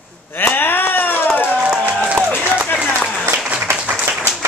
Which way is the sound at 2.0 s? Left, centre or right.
Right.